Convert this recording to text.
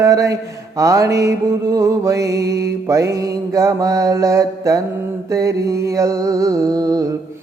அணிபுதுவை பைங்கமல தன் தெரியல்.